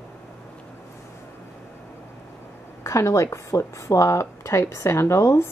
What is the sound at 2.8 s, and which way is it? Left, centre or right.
Speech, left.